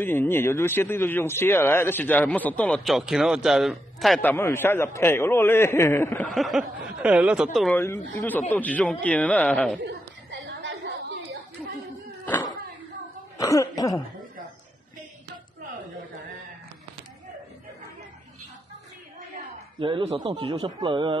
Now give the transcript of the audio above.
Nyiam yuav lub siab twb zoo siab lawm tab sis cas muab xov tooj los tsom kiag no cas thaij tas muab yus sab yam phem ua luaj li. Lub xov tooj no, lub xov tooj tsis zoo kiag na. Yog ib lub xov tooj tsis zoo tshaj plaws.